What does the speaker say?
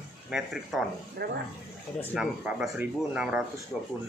metrik ton. Berapa? 14.626.